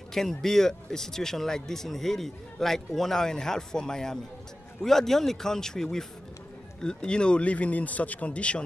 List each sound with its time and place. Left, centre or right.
0.1 s speech: centre; by 8.6 s left